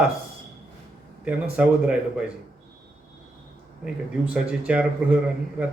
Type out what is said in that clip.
तास त्यानं सावध राहिलं पाहिजे, नाही का? दिवसाचे 4 प्रहर आणि रात्री.